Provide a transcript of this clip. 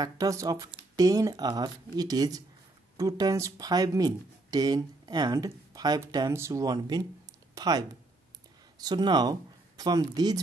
Factors of 10 are, it is 2 times 5 mean 10 and 5 times 1 mean 5. So now from these